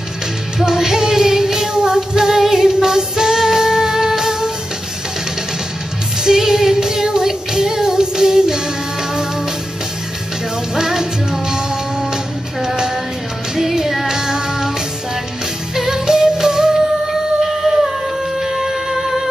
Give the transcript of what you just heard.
For hating you, I blame myself. Seeing you, it kills me now. No, I don't cry on the outside anymore.